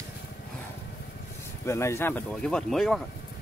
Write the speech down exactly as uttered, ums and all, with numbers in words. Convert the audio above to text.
Lần này sang phải đổi cái vợt mới các bác ạ.